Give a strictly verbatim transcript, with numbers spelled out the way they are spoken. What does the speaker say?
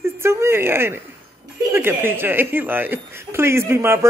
It's too many, ain't it? Look at P J. He like, please be my birthday.